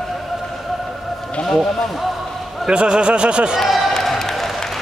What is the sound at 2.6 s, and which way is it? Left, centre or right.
Speech, right.